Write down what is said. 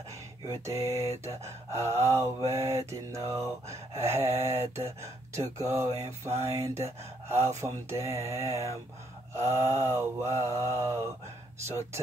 You did. I already know. I had to go and find out from them. Oh wow. So.